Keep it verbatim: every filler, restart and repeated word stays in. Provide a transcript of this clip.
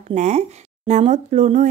නෑ. නමුත් ලුණු.